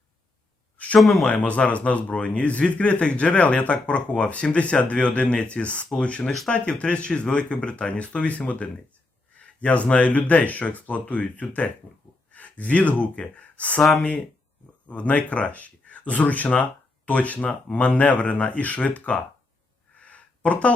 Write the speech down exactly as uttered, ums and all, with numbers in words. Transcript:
Що ми маємо зараз на озброєнні? З відкритих джерел, я так порахував, сімдесят дві одиниці з Сполучених Штатів, тридцять шість з Великої Британії, сто вісім одиниць. Я знаю людей, що експлуатують цю техніку. Відгуки самі найкращі. Зручна, точна, маневрена і швидка. Портал.